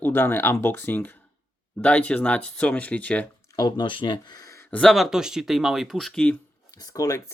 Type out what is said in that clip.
Udany unboxing. Dajcie znać, co myślicie odnośnie zawartości tej małej puszki z kolekcji.